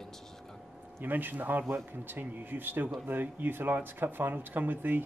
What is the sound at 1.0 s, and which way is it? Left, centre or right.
Speech, right.